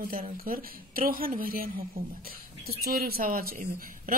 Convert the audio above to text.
کٔر 13 ؤرین حکوٗمت۔ تہٕ ژوٗرِم سوال چھُ اَمیُک۔